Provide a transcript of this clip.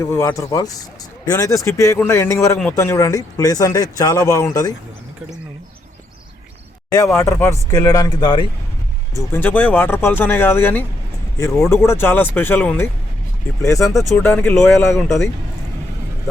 Water falls. వీడియోనైతే skip చేయకుండా ending వరకు మొత్తం చూడండి. ప్లేస్ అంటే చాలా బాగుంటుంది. వాటర్ ఫాల్స్కి వెళ్ళడానికి దారి చూపించబోయే వాటర్ ఫాల్స్ అనే కాదు కానీ ఈ రోడ్డు కూడా చాలా స్పెషల్గా ఉంది. ఈ ప్లేస్ అంతా చూడడానికి లోయలాగా ఉంటుంది.